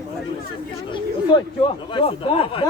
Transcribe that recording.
Стой, Тём, Тём, да.